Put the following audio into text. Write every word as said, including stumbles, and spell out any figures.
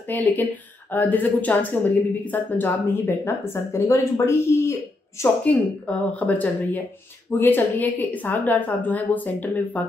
हैं, लेकिन there is a good chance कि वो मरियम बीबी के साथ पंजाब में ही बैठना पसंद करेंगे। और एक जो बड़ी ही शॉकिंग खबर चल रही है वो ये चल रही है कि इसहाक डार साहब जो हैं वो सेंटर में।